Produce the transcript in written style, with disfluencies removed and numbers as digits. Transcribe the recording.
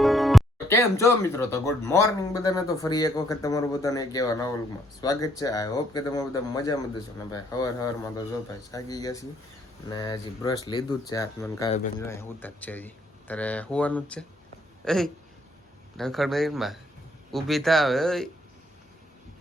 કેમ છો મિત્રો? તો ગુડ મોર્નિંગ બધાને. તો ફરી એક વખત તમારું બધાને એક એવા નવા વ્લોગમાં સ્વાગત છે. I hope કે તમે બધા મજામાં જ છો ને ભાઈ. હવાર હવારમાં તો જો ભાઈ જાગી ગયા છીએ ને હજી બ્રશ લીધું જ છે હાથમાં ને કાંઈ બેન જો અહીં હુતા જ છે હજી. તારે હુવાનું જ છે. એ નખર નહીં, ઊભી થા હવે. ઓય.